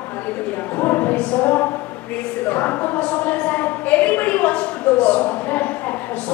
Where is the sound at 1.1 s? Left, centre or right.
Centre.